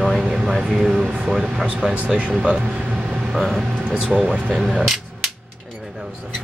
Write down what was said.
Annoying in my view for the power supply installation, but it's well worth it in the end. Anyway, that was the